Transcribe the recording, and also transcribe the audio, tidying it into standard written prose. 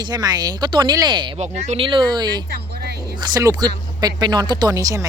ใช่ไหม ก็ตัวนี้แหละ บอกหนูตัวนี้เลย จำบ่ได้ สรุปคือไปนอนก็ตัวนี้ใช่ไหม